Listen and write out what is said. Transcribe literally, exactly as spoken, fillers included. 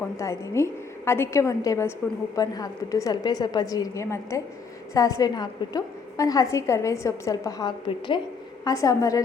ಹಾಕ್ಕೊತಾ ಇದ್ದೀನಿ. ಅದಕ್ಕೆ ಒಂದು ಟೇಬಲ್ ಸ್ಪೂನ್ ಉಪ್ಪನ್ನು ಹಾಕಿಬಿಟ್ಟು ಸ್ವಲ್ಪ ಸ್ವಲ್ಪ ಜೀರಿಗೆ ಮತ್ತು ಸಾಸಿವೆನ ಹಾಕಿಬಿಟ್ಟು ಒಂದು ಹಸಿ ಕರ್ಬೇವಿನ ಸೊಪ್ಪು ಸ್ವಲ್ಪ ಹಾಕಿಬಿಟ್ರೆ ಆ ಸಾಂಬಾರಲ್ಲಿ.